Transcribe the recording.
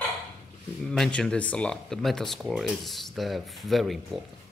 Mention this a lot. The Metascore is the very important.